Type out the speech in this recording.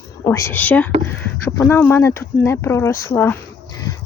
Ось ще, щоб вона у мене тут не проросла.